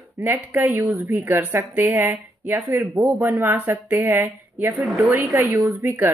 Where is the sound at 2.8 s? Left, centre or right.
Right.